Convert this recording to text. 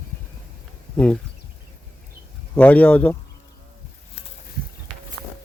વાડિયાઓ જો.